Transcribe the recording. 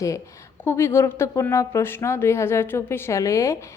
খুবই গুরুত্বপূর্ণ প্রশ্ন, 2024 সালে।